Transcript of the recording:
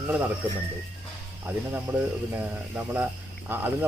നടക്കുന്നുണ്ട്. അതിനെ നമ്മൾ പിന്നെ നമ്മളെ അതിന്.